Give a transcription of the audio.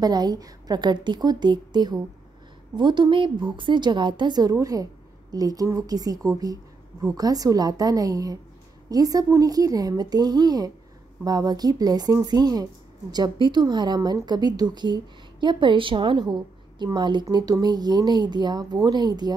बनाई प्रकृति को देखते हो। वो तुम्हें भूख से जगाता ज़रूर है, लेकिन वो किसी को भी भूखा सुलाता नहीं है। ये सब उन्हीं की रहमतें ही हैं, बाबा की ब्लेसिंग्स ही हैं। जब भी तुम्हारा मन कभी दुखी या परेशान हो कि मालिक ने तुम्हें ये नहीं दिया, वो नहीं दिया।